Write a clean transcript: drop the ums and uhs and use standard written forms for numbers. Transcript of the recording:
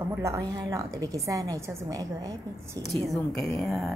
Có một lọ hay hai lọ, tại vì cái da này cho dùng EGF ấy, chị dùng cái.